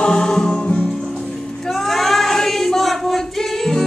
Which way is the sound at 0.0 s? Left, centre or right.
Centre.